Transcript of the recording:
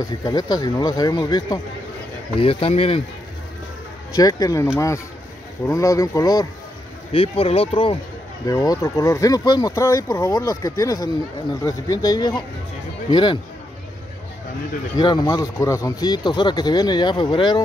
Jicaletas, si no las habíamos visto. Ahí están, miren. Chéquenle nomás. Por un lado de un color y por el otro de otro color. ¿Sí nos puedes mostrar ahí, por favor, las que tienes en el recipiente ahí, viejo? Sí, miren. Mira nomás los corazoncitos. Ahora que se viene ya febrero.